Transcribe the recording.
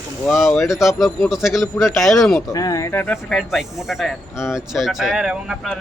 Wow, এটা তো আপনার মোটরসাইকেলের পুরো টায়ারের মতো। হ্যাঁ, এটা আপনার ফ্যাট বাইক, মোটা টায়ার। আচ্ছা। টায়ার এবং আপনার।